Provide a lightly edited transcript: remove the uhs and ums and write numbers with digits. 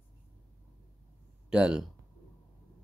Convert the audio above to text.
Dal.